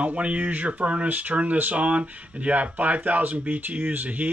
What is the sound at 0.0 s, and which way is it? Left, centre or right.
Speech, right.